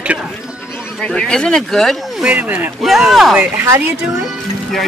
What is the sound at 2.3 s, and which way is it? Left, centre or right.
Speech, right.